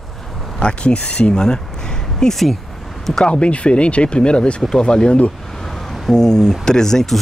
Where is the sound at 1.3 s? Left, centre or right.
Centre.